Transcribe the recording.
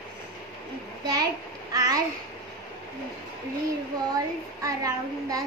That are revolve around the